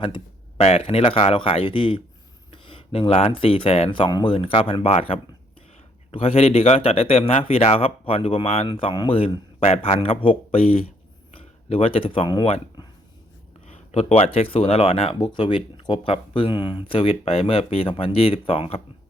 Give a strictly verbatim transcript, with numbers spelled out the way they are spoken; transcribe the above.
พันสิบแปด คันนี้ราคาเราขายอยู่ที่ หนึ่งล้านสี่แสนสองหมื่นเก้าพัน บาทครับ ลูกค้าเครดิตดีก็จัดได้เต็มนะ ฟรีดาวน์ครับ ผ่อนอยู่ประมาณ สองหมื่นแปดพัน ครับ หก ปี หรือว่า เจ็ดสิบสอง งวด รถประวัติเช็คศูนย์ตลอดนะ book service ครบครับ เพิ่ง service ไปเมื่อปี สองพันยี่สิบสอง ครับ